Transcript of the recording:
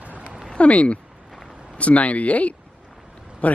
I mean, it's a 98, but